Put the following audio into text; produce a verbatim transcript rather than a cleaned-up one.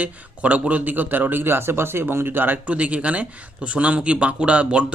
খড়গপুরের দিকেও তেরো ডিগ্রি আশেপাশে। এবং যদি আরেকটু দেখি এখানে, তো সোনামুখী, বাঁকুড়া, বর্ধমান।